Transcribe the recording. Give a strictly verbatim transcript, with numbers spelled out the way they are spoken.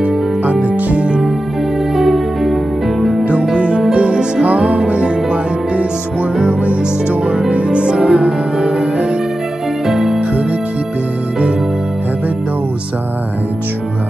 On the king. The wind is hallway wide, this whirling storm inside. Couldn't keep it in, heaven knows I tried.